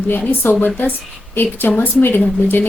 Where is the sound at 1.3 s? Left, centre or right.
Left.